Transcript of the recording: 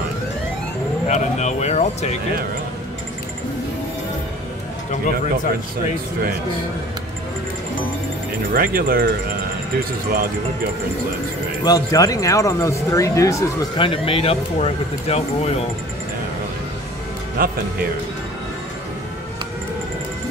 Out of nowhere, I'll take it. Yeah, really. Don't go for inside straights. In regular Deuces Wild, you would go for inside straights. Well, dudding out on those three deuces was kind of made up for it with the Dealt Royal. Yeah, really. Nothing here.